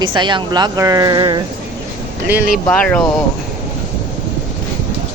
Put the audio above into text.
Bisayang vlogger Lily Barro.